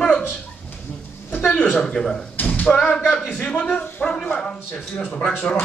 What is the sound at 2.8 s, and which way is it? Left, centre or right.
Speech, left.